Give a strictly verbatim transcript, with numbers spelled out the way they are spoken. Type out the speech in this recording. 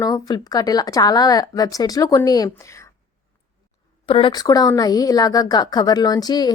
Flipkart ఇలా చాలా వెబ్సైట్స్లో కొన్ని ప్రొడక్ట్స్ కూడా ఉన్నాయి. ఇలాగ కవర్లోంచి.